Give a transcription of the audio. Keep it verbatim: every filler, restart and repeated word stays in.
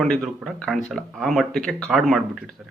ಕೊಂಡಿದ್ರು ಕೂಡ ಕಾಣಿಸಲ್ಲ, ಆ ಮಟ್ಟಕ್ಕೆ ಕಾಡು ಮಾಡಿಬಿಟ್ಟಿರ್ತಾರೆ.